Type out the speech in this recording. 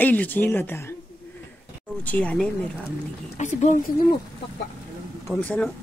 Ai luchi lo ta. Uchi ane mero amnigi. Asi bom sanu mo, pakpa. Bom sanu.